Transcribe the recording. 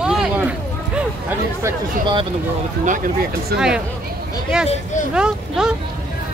You learn. How do you expect to survive in the world if you're not going to be a consumer? Ayo. Yes, go, go.